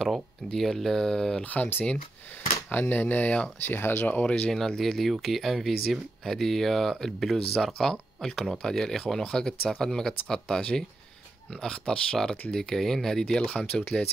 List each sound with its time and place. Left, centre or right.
0.6 s speech: centre
1.4 s speech: left
2.7 s speech: left
3.7 s speech: left
4.0 s speech: left
4.5 s speech: centre
13.3 s speech: centre